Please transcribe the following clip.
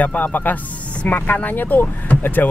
Apakah makanannya tuh Jawa?